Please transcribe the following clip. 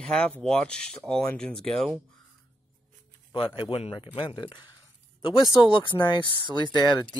Have watched All Engines Go, but I wouldn't recommend it. The whistle looks nice. At least they added